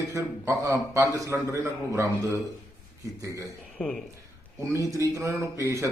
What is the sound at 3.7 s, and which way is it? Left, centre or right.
Speech, centre.